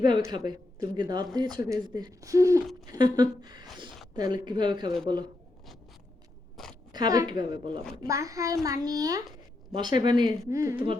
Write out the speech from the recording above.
কিভাবে খাবে? তুমি কি দাওয়াত দিয়েছো গেস্টদের? তাহলে কিভাবে খাবে বলো? খাবে কিভাবে বলো আমাকে? বাসায় বানিয়ে। বাসায় বানিয়ে? তো তোমার।